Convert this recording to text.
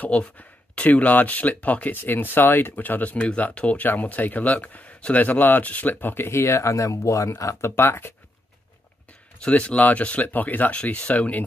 Sort of two large slip pockets inside, which I'll just move that torch out and we'll take a look. So there's a large slip pocket here and then one at the back. So this larger slip pocket is actually sewn in.